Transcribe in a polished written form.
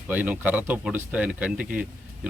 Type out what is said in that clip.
ఆయన కర్రతో పొడిస్తే ఆయన కంటికి.